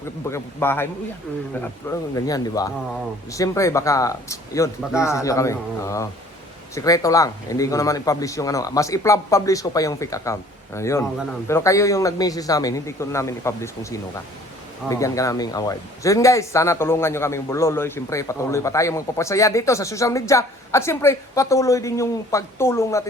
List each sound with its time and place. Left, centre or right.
0.3 s speech: centre